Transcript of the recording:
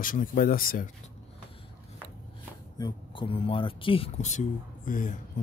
Achando que vai dar certo. Eu, como eu moro aqui, consigo.